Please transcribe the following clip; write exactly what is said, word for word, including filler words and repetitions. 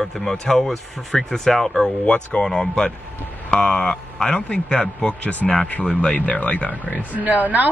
If the motel was freaked us out or what's going on, but uh, I don't think that book just naturally laid there like that, Grace. No, not.